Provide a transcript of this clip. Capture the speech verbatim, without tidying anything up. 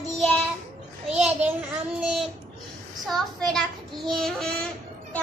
दिया है। तो ये देखें, हमने सोफे रख दिए हैं।